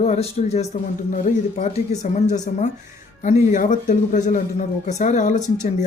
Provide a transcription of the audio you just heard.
అరెస్టులు చేస్తామంటున్నారు. ఇది పార్టీకి సమంజసమా అని యావత్ తెలుగు ప్రజలు అంటున్నారు. ఒకసారి ఆలోచించండి.